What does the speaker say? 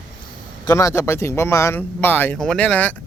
ก็น่าจะไปถึงประมาณบ่ายของวันนี้นะฮะ